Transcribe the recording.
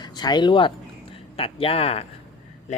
ใช้ลวด ตัดหญ้า